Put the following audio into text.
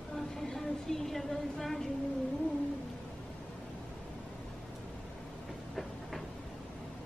I can't see, I really find you.